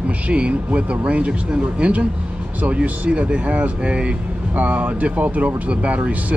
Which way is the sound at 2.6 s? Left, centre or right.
Right.